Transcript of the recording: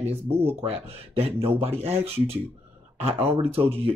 This bull crap that nobody asked you to. I already told you you're